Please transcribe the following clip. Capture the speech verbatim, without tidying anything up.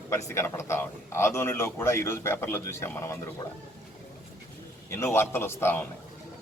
పరిస్థితి కనపడతా ఉంది. ఆదోనిలో కూడా ఈరోజు పేపర్లో చూసాం మనం అందరూ కూడా, ఎన్నో వార్తలు వస్తూ ఉన్నాయి.